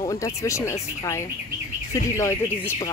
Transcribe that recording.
Und dazwischen ist frei. Für die Leute, die sich